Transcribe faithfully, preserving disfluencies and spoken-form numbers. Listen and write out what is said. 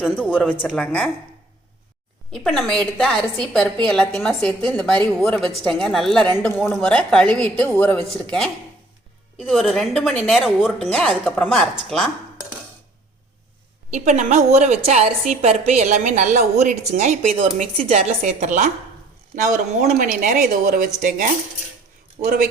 வந்து ஊற வச்சிடலாங்க. இப்போ நம்ம எடுத்த அரிசி பருப்பு எல்லாத்தையுமே சேர்த்து இந்த மாதிரி ஊற வச்சுட்டேங்க. நல்லா ரெண்டு மூணு முறை கழுவிட்டு ஊற வச்சுருக்கேன். இது ஒரு ரெண்டு மணி நேரம் ஊறட்டுங்க. அதுக்கப்புறமா அரைச்சிக்கலாம். இப்போ நம்ம ஊற வச்ச அரிசி பருப்பு எல்லாமே நல்லா ஊறிடுச்சுங்க. இப்போ இது ஒரு மிக்சி ஜாரில் சேர்த்துடலாம். நான் ஒரு மூணு மணி நேரம் இதை ஊற வச்சுட்டேங்க. ஊற.